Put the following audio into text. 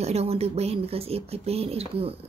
I don't want to bend because if I bend it will.